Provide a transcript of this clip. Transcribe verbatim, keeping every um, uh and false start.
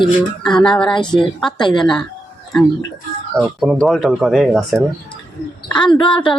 এখন আবার আইসে পাত্তাই দেয় না আঙ্গুর। কোনো দল টল করে রাসেল? আন ডল টল।